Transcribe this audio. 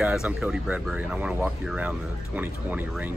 Guys, I'm Cody Bradbury, and I want to walk you around the 2020 Ranger.